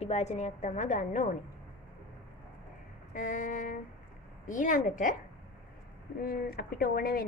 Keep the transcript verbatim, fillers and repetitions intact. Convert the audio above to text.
භාජනයක් තමා ගන්න ඕනේ. ඊළඟට අපිට ඕන වෙනවා.